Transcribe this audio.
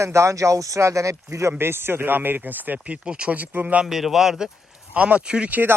Daha önce Avustralya'dan hep biliyorum besliyorduk American Staff Pitbull, çocukluğumdan beri vardı. Ama Türkiye'de